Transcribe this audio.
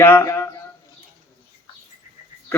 या।